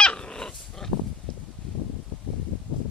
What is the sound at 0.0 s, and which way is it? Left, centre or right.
Dog, left.